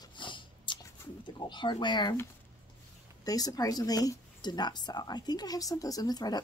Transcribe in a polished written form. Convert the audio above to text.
With the gold hardware. They surprisingly did not sell. I think I have sent those into ThredUp.